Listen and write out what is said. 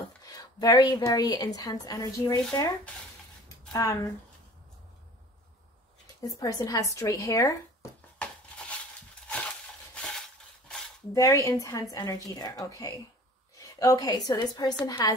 Very, very intense energy right there. This person has straight hair. Very intense energy there. Okay. Okay, so this person has